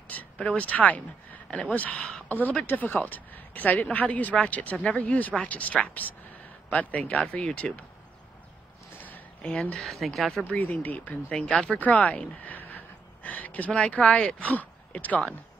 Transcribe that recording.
But it was time, and it was a little bit difficult because I didn't know how to use ratchets. I've never used ratchet straps, but thank God for YouTube. And thank God for breathing deep, and thank God for crying. Because when I cry, it's gone.